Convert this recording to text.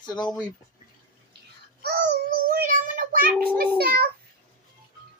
On me. Oh Lord, I'm gonna wax myself.